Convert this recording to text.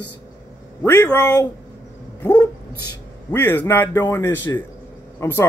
Reroll. We is not doing this shit. I'm sorry.